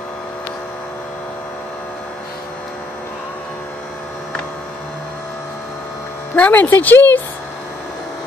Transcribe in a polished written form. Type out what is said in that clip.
Roman, say cheese.